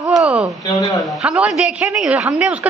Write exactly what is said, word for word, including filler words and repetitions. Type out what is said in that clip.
वो हम लोगों ने देखे नहीं, हमने उसको।